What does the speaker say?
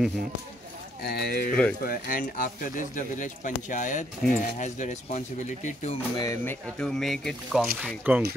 And after this, the village panchayat has the responsibility to make it concrete.